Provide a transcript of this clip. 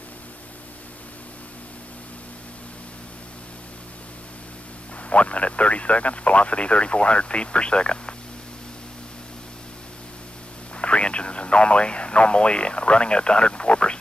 1 minute 30 seconds, velocity 3,400 feet per second. Three engines normally running at 104%.